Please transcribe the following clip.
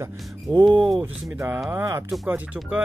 오, 좋습니다. 앞쪽과 뒤쪽과.